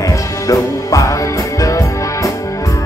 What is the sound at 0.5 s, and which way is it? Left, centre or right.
Music, left.